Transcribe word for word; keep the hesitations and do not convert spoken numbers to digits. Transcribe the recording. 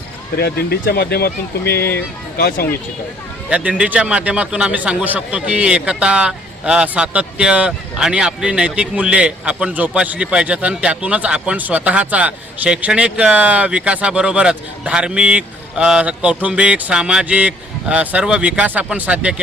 तर या दिंडीच्या माध्यमातून तुम्ही काय सांगू इच्छिता? या दिंडीच्या माध्यमातून आम्ही सांगू शकतो की एकता, अ, सातत्य आणि आपली नैतिक मूल्ये आपण जोपासली पाहिजेत आणि त्यातूनच आपण स्वतःचा शैक्षणिक अ, विकासाबरोबरच धार्मिक, अ, कौटुंबिक, सामाजिक अ, सर्व विकास आपण साध्य केला.